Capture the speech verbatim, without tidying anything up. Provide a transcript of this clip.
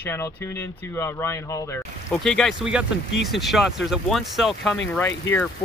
Channel. Tune in to uh, Ryan Hall there. Okay guys, so we got some decent shots. There's a one cell coming right here.